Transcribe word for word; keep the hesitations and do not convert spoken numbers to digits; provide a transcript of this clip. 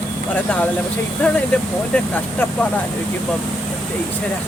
പറയുന്ന ആളല്ല. പക്ഷേ ഇത്തവണ എന്റെ മോന്റെ കഷ്ടപ്പാട് ആലോചിക്കുമ്പം എന്റെ ഈശ്വര.